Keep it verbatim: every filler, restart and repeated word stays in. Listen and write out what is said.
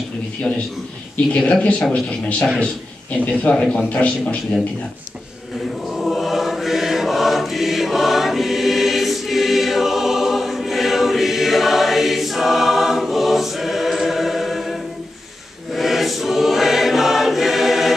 Prohibiciones y que gracias a vuestros mensajes empezó a reencontrarse con su identidad.